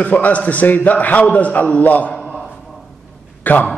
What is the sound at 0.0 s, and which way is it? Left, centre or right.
Speech, left.